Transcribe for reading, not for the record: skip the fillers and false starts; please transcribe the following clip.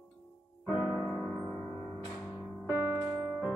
(no speech)